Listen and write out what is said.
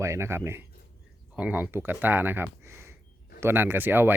ไว้นะครับนี่ ของห้องตุ๊กตานะครับ ตัวนั้นก็สิเอาไว้